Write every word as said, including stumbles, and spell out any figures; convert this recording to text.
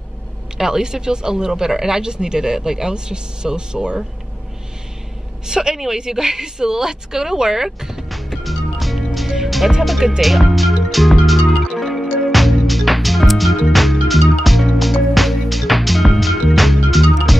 At least it feels a little better. And I just needed it. Like, I was just so sore. So anyways, you guys, so let's go to work. Let's have a good day.